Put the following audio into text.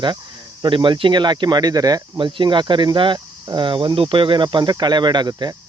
ನೋಡಿ, ಮಲ್ಚಿಂಗ್ ಎಲ್ಲ ಹಾಕಿ ಮಾಡಿದ್ದಾರೆ. ಮಲ್ಚಿಂಗ್ ಹಾಕೋದ್ರಿಂದ ಒಂದು ಉಪಯೋಗ ಏನಪ್ಪ ಅಂದರೆ ಕಳೆ ಬೇಡ ಆಗುತ್ತೆ.